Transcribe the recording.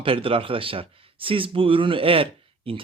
Amperdir arkadaşlar. Siz bu ürünü eğer